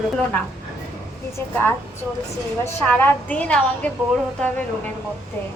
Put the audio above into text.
হলো না, নিচে কাজ চলছে। এবার সারাদিন আমাকে বোর হতে হবে রুমের মধ্যে।